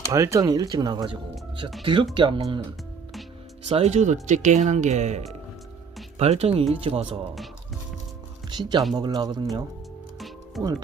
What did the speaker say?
발정이 일찍 나가지고 진짜 더럽게 안 먹는, 사이즈도 쬐깨한 게 발정이 일찍 와서 진짜 안 먹으려 하거든요. 오늘.